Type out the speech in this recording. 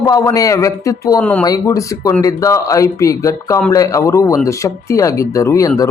ಭಾವನೆಯ ವ್ಯಕ್ತಿತ್ವವನ್ನು ಮೈಗೂಡಿಸಿಕೊಂಡಿದ್ದ ಐಪಿ ಘಟ್ಕಾಂಬ್ಳೆ ಅವರು ಒಂದು ಶಕ್ತಿಯಾಗಿದ್ದರು ಎಂದರು.